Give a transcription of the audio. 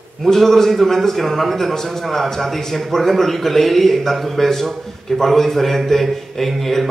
Muchos otros instrumentos que normalmente no se usan en la bachata y siempre, por ejemplo, el ukulele en Darte un Beso, que fue algo diferente, en el